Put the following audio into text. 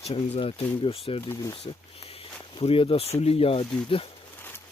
Geçen zaten gösterdiydim size. Buraya da suli yağdıydı.